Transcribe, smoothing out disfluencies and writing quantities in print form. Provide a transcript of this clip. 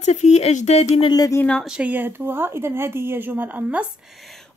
في أجدادنا الذين شيدوها. إذا هذه هي جمل النص.